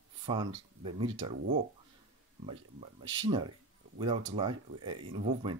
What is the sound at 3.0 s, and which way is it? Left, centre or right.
Speech, centre.